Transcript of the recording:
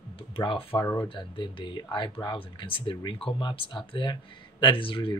brow furrowed and then the eyebrows, and you can see the wrinkle maps up there. That is really,